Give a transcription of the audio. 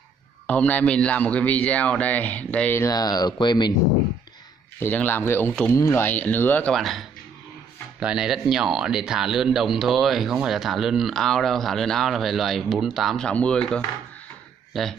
Hôm nay mình làm một cái video đây, đây là ở quê mình thì đang làm cái ống trúm loại nứa các bạn. Loại này rất nhỏ để thả lươn đồng thôi, không phải là thả lươn ao đâu, thả lươn ao là phải loại 48 60 cơ. Đây.